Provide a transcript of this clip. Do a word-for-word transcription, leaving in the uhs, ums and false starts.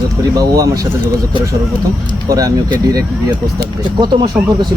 করি বা ও আমার সাথে যোগাযোগ করে সর্বপ্রথম, পরে আমি ওকে ডিরেক্ট বিয়ের প্রস্তাব দিই। কত মাস সম্পর্ক ছিল?